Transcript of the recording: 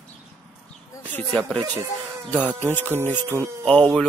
Și ți apreciezi. Dar atunci când ești un aoleu,